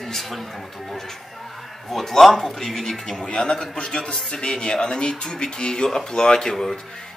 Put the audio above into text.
Не свали там эту ложечку. Вот, лампу привели к нему, и она как бы ждет исцеления, а на ней тюбики ее оплакивают.